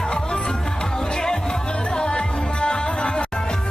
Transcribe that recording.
Olsun, al.